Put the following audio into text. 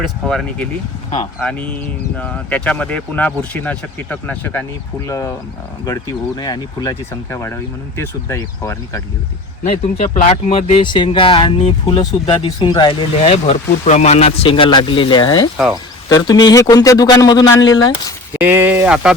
वेळेस फवारणी केली. आणि त्याच्यामध्ये पुन्हा बुरशीनाशक, कीटकनाशक आणि फुलं गळती होऊ नये आणि फुलाची संख्या वाढावी म्हणून ते सुद्धा एक फवारणी काढली होती. नाही, तुमच्या प्लॉटमध्ये शेंगा आणि फुलं सुद्धा दिसून राहिलेले आहे. भरपूर प्रमाणात शेंगा लागलेले आहे. हो. तर तुम्ही हे कोणत्या दुकानमधून आणलेलं आहे? हे आता.